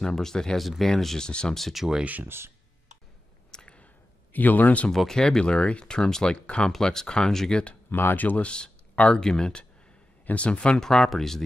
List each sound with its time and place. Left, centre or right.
0.0 s speech: centre
0.6 s speech: centre
1.2 s speech: left
1.8 s speech: centre
2.2 s speech: right
3.6 s a sound: left
4.3 s speech: left
4.9 s speech: centre
6.4 s speech: left
7.9 s speech: left
8.4 s speech: left
10.3 s speech: left
10.7 s speech: centre